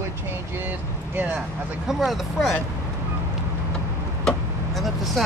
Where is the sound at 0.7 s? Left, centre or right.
Right.